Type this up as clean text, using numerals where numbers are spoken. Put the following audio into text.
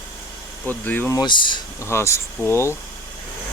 Подивимось, газ в пол.